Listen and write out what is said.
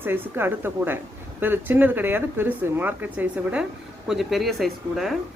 சைஸுக்கு அடுத்த கூடை, சின்னது கிடையாது, பெருசு. மார்க்கெட் சைஸை விட கொஞ்சம் பெரிய சைஸ் கூட.